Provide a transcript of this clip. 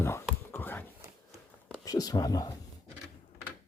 No, kochani, przysłano.